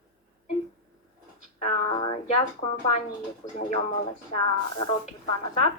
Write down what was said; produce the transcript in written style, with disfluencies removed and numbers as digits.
Я з компанією познайомилася років 2 назад.